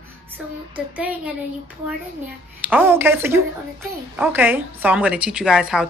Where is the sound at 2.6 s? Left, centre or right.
Centre.